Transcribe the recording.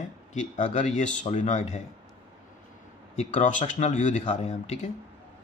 कि अगर ये सोलेनॉइड है, ये cross sectional view दिखा रहे हैं हम, ठीक है।